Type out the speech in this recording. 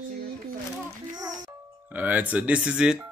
Alright, so this is it.